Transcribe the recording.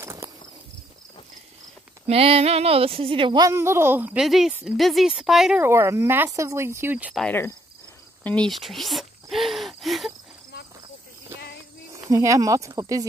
Man, I don't know. This is either one little busy, busy spider or a massively huge spider in these trees. Multiple busy guys, maybe? Yeah, multiple busy.